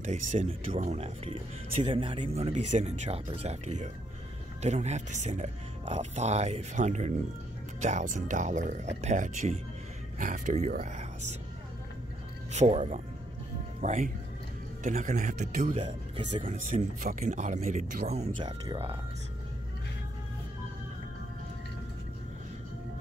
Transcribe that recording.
They send a drone after you? See, they're not even going to be sending choppers after you. They don't have to send a $500,000 Apache after your ass. Four of them, right? They're not going to have to do that because they're going to send fucking automated drones after your ass.